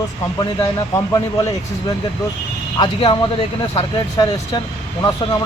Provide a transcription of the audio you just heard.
Company দেয় না, company বলে এক্সিস ব্যাংকের দোষ। আজকে আমাদের এখানে সার্কেলেট স্যার এসছেন, ওনার সঙ্গে আমরা।